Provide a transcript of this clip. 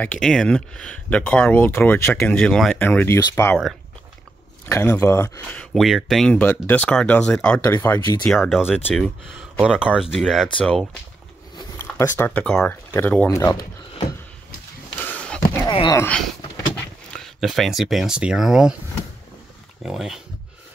Back in, the car will throw a check engine light and reduce power. Kind of a weird thing, but this car does it. R35 GTR does it too. A lot of cars do that. So let's start the car, get it warmed up. The fancy pants steering wheel. Anyway.